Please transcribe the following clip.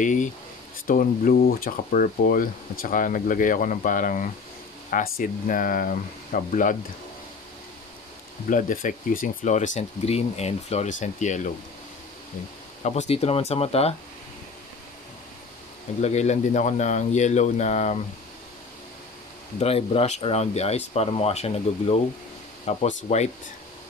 Stone blue, tsaka purple. At tsaka naglagay ako ng parang acid na blood effect using fluorescent green and fluorescent yellow. Okay. Tapos dito naman sa mata, naglagay lang din ako ng yellow na dry brush around the eyes para mukha siya nag-glow. Tapos white.